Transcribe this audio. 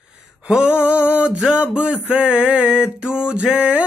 हो जब से तुझे।